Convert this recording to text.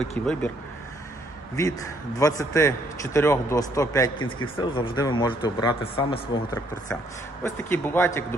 Великий вибір. Від 24 до 105 кінських сил завжди ви можете обрати саме свого тракторця. Ось такий булатик.